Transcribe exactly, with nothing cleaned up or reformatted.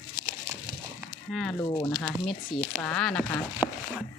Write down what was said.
ห้าโลนะคะ เม็ดสีฟ้านะคะ